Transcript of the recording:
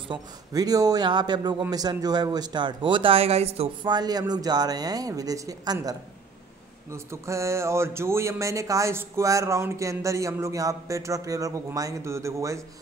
दोस्तों वीडियो यहाँ पे हम लोग को मिशन जो है वो स्टार्ट होता है गाइस। तो फाइनली हम लोग जा रहे हैं विलेज के अंदर दोस्तों। और जो ये मैंने कहा स्क्वायर राउंड के अंदर ही हम लोग यहाँ पे ट्रक ट्रेलर को घुमाएंगे। तो देखो गाइस।